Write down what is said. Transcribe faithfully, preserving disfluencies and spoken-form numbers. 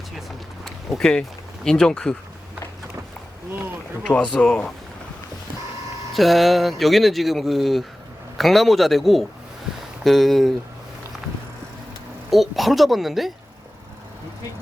치겠습니다. 오케이, 인정크. 좋았어. 짠, 여기는 지금 그 강남호자대고 그, 어, 바로 잡았는데?